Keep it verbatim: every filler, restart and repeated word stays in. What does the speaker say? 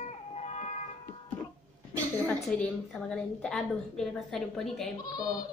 Ve lo faccio vedere, mi stava cadendo. Ah, deve passare un po' di tempo.